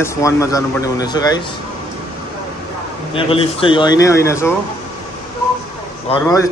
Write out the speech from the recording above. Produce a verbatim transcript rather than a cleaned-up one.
S वानमा जानुपर्ने हुनेछ गाइस। यहाँको लिफ्ट चाहिँ यो ऐनै ऐना छ। घरमा।